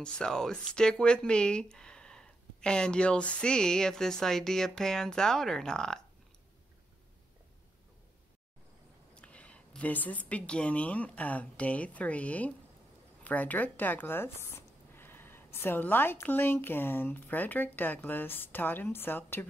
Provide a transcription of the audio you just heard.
So stick with me and you'll see if this idea pans out or not. This is beginning of day 3, Frederick Douglass. So like Lincoln, Frederick Douglass taught himself to